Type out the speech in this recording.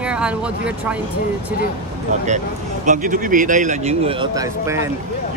And what we are trying to do. Ok. Vâng, kính thưa quý vị, đây là những người ở tại Spain.